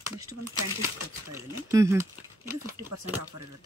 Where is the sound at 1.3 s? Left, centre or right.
Centre.